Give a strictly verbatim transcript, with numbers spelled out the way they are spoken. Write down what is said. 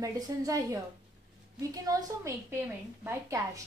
Medicines are here. We can also make payment by cash.